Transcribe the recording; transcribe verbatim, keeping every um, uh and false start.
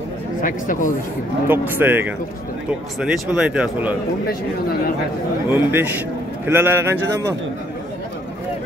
Sakkizta qoldi shekilli. To'qqizta ekan. To'qqizta. Nechi puldan aytyapsiz ular? o'n besh milliondan narxi. o'n besh. Kilolari qanchadan bor?